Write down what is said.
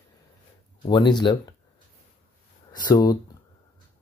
One is left. So.